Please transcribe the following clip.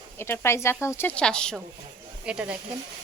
এটার প্রাইস রাখা হচ্ছে 400। এটা দেখেন।